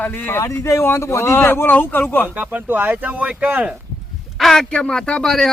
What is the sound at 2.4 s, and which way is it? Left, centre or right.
Speech, right.